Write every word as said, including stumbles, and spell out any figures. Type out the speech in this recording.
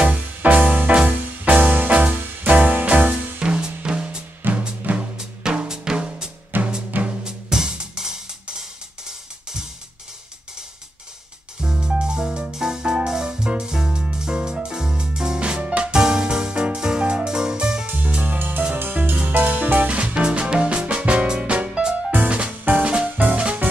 (no speech)